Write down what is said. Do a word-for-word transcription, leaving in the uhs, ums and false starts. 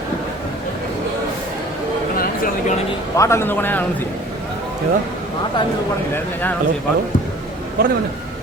Announce ചെയ്യാൻ നിൽക്കുകയാണെങ്കിൽ പാട്ടെല്ലാം നോക്കണേ, ഞാൻ അനൗൺസ് ചെയ്യാം. ഏതാ? പാട്ടെല്ലാം നോക്കുകയാണെങ്കിൽ ഞാൻ അനൗൺസ് ചെയ്യാം. ഹലോ, പറഞ്ഞു പറഞ്ഞു.